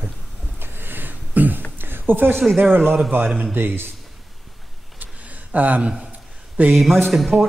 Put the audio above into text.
Well, firstly, there are a lot of vitamin Ds. The most important